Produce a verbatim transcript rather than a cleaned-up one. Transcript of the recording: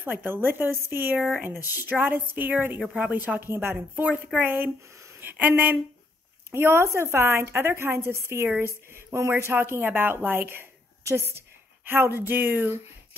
Like the lithosphere and the stratosphere that you're probably talking about in fourth grade. And then you'll also find other kinds of spheres when we're talking about like just how to do